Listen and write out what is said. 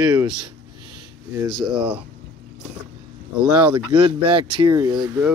Do is allow the good bacteria that grow.